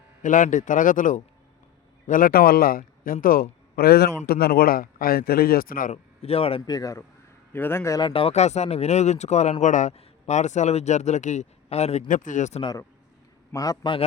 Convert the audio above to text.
ఇలాంటి తరగతులు వెళ్ళటం వల్ల ఎంతో ప్రయోజనం ఉంటుందని కూడా ఆయన తెలియజేస్తున్నారు విజయవాడ ఎంపీ గారు. ఈ విధంగా ఇలాంటి అవకాశాన్ని వినియోగించుకోవాలని కూడా పాఠశాల విద్యార్థులకి ఆయన విజ్ఞప్తి చేస్తున్నారు. మహాత్మా.